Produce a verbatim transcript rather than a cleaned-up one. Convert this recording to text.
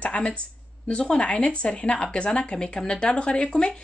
ዓመት ንዝኾነ ዓይነት ሰሪሕና ኣብ ገዛና ከመይ ከም ነዳሉ ከርእየኩም እየ።